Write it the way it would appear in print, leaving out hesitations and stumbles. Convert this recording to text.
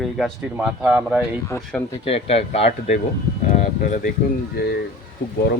এই গাছটির মাথা আমরা এই পোর্শন থেকে একটা কাট দেব। আপনারা দেখুন যে খুব গরম।